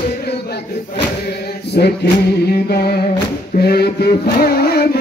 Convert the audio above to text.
सकीना कैद खाने।